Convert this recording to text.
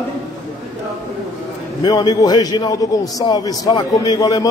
Meu amigo Reginaldo Gonçalves, fala comigo, alemão.